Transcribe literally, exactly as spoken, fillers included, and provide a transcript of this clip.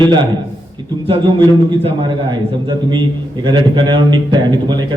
आहे की तुमचा जो मिरवणुकीचा मार्ग आहे, समजा तुम्ही एखाद्या ठिकाणावर निघताय आणि तुम्हाला एका